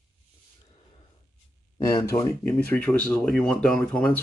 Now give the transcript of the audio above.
And Tony, give me three choices of what you want down in the comments.